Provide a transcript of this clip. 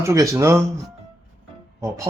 쪼개지는.